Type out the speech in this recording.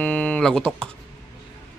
lagutok.